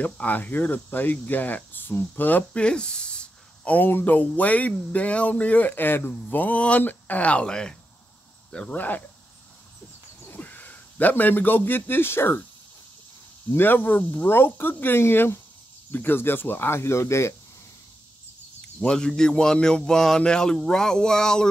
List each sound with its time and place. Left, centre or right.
0.0 s speech: left
2.6 s a sound: centre
3.7 s speech: left; by 8.7 s centre
8.7 s speech: left
10.2 s a man's voice: left
13.5 s speech: left
18.8 s speech: centre